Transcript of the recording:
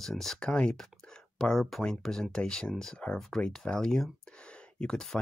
And Skype, PowerPoint presentations are of great value. You could find